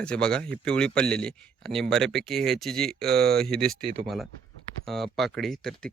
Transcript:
बघा, ही पिवळी पडलेली आणि बऱ्यापैकी ह्याची जी ही दिसते तुम्हाला पाकळी, तर ती.